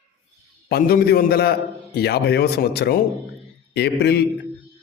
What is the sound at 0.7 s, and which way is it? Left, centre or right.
A man's voice, left.